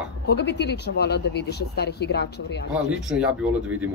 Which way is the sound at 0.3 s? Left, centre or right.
Left.